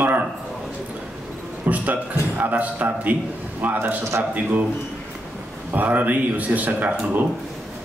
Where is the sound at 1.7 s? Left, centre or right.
Right.